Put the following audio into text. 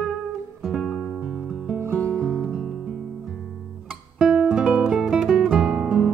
(no speech)